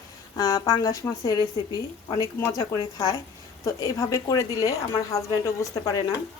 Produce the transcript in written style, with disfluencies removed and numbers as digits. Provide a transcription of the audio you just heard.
পাঙ্গাস মাছের রেসিপি, অনেক মজা করে খায়। তো এইভাবে করে দিলে আমার হাজব্যান্ডও বুঝতে পারে না।